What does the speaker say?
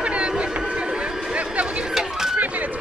That will give you 3 minutes.